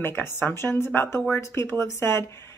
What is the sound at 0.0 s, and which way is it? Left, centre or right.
Speech, left.